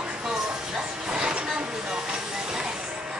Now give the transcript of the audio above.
国宝石清水八幡宮のお帰りはいかがでしたか。